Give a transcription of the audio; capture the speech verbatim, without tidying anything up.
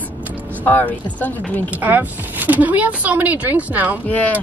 Sorry. Esse tanto de drink aqui. I have, we have so many drinks now. Yeah.